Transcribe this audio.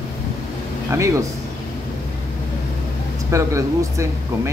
Amigos, espero que les guste, comenten.